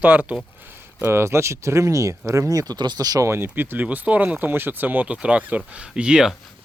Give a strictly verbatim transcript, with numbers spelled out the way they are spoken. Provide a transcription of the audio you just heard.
Старту. Е, Значить, ремні. Ремні тут розташовані під ліву сторону, тому що це мототрактор. Є.